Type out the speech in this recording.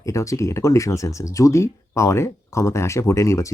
এটা হচ্ছে কি? এটা কন্ডিশনাল সেন্টেন্স। যদি পাওয়ারে, ক্ষমতায় আসে, ভোটে নির্বাচিত।